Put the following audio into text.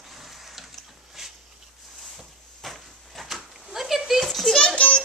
Look at these cute little.